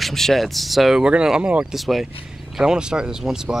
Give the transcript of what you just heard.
Some sheds. So I'm going to walk this way because I want to start at this one spot.